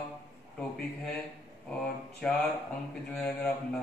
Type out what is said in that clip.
Topic है और 4 अंक जो है अगर आप।